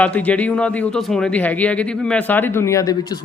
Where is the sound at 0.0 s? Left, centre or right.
Centre.